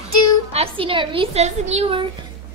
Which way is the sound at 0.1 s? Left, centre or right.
Left.